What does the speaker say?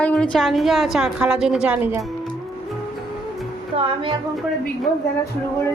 বলি চা নিয়ে যা, চা খালার জন্য চা নিয়ে যা। তো আমি এখন করে বিগ বস দেখা শুরু করে।